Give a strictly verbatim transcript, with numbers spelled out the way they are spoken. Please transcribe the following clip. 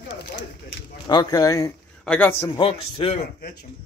Okay. I got some hooks too.